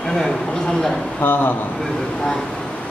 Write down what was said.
আপনার সামনে দাঁড়ান। হ্যাঁ হ্যাঁ হ্যাঁ। হ্যাঁ।